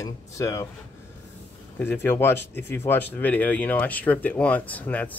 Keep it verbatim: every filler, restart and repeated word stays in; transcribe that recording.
So, because if you'll watch, if you've watched the video, you know I stripped it once, and that's.